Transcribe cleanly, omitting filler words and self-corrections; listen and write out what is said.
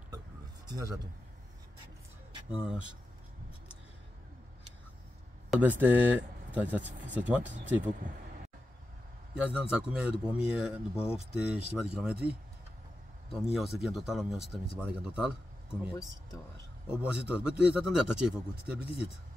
Ține așa tu. Așa. Peste... Stai, s-a schimbat? Ce-ai făcut? Ia zi, Dănuța, cum e după 1000, după 800 și ceva de kilometri? 1000 o să fie în total, 1100 mi se pare că în total. Cum e? Obositor. Obositor. Bă, tu ești stat în dreapta, ce ai făcut? Te-ai plictisit.